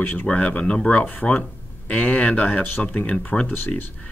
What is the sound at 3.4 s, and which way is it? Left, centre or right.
Speech, left.